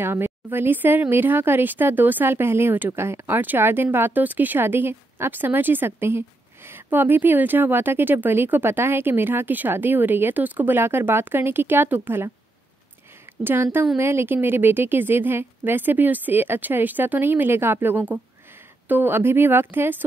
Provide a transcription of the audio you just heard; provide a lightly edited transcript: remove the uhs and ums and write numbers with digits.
आमिर। वली sir, Meera का रिश्ता 2 साल पहले हो चुका है और 4 दिन बाद तो उसकी शादी है, आप समझ ही सकते हैं। वो अभी भी उलझा हुआ था कि जब वली को पता है कि मीरा की शादी हो रही है तो उसको बुलाकर बात करने की क्या तुक भला। जानता हूँ मैं, लेकिन मेरे बेटे की ज़िद है, वैसे भी उससे अच्छा रिश्ता तो नहीं मिलेगा आप लोगों को, तो अभी भी वक्त है।